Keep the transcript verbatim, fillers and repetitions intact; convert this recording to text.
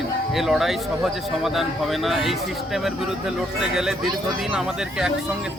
এই লড়াই সহজে সমাধান হবে না। এই সিস্টেমের বিরুদ্ধে লড়তে গেলে দীর্ঘদিন আমাদেরকে একসঙ্গে।